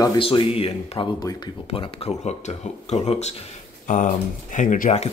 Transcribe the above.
Obviously, and probably people put up coat hook to coat hooks, hang their jackets.